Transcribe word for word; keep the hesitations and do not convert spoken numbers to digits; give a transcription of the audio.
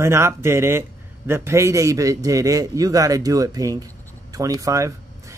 Up did it. The payday bit did it. You gotta do it, Pink. twenty-five.